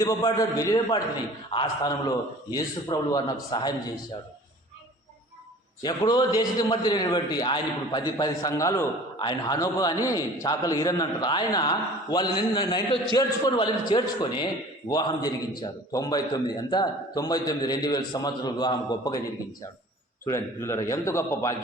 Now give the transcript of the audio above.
వెలివేయబడుతున్నాయి. ఆ స్థానంలో యేసు ప్రభులు వారు నాకు సహాయం చేశాడు. ఎక్కడో దేశ మధ్య బట్టి ఆయన ఇప్పుడు 10 సంఘాలు ఆయన హనోకు అని చాకలు ఈరన్న అంటారు. ఆయన వాళ్ళని నా ఇంట్లో చేర్చుకొని, వాళ్ళని చేర్చుకొని వివాహం జరిగించారు. 99 ఎంత 99 2000 సంవత్సరాల వివాహం గొప్పగా జరిగించాడు. చూడండి పిల్లలు, ఎంత గొప్ప భాగ్యం.